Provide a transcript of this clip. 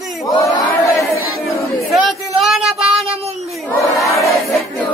చేతిలోన బాణముంది.